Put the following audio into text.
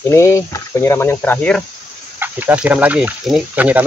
Ini penyiraman yang terakhir, kita siram lagi. Ini penyiraman.